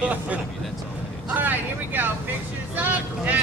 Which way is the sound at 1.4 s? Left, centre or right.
Right.